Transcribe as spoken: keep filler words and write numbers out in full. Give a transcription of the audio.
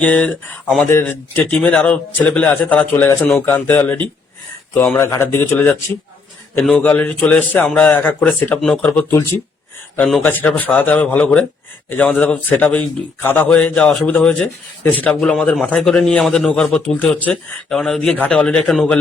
আমাদের যে টিমের আরো ছেলেপেলে আছে, তারা চলে গেছে নৌকা আনতে অলরেডি। তো আমরা ঘাটের দিকে চলে যাচ্ছি। এই নৌকা অলরেডি চলে এসেছে, আমরা এক এক করে সেট আপ নৌকার উপর তুলছি, কারণ নৌকা সেট আপটা সারাতে হবে ভালো করে। এই যে আমাদের দেখো সেট আপ এই কাদা হয়ে যা অসুবিধা হয়েছে, সেই সেট আপগুলো আমাদের মাথায় করে নিয়ে আমাদের নৌকার উপর তুলতে হচ্ছে, কারণ ওইদিকে ঘাটে অলরেডি একটা নৌকা।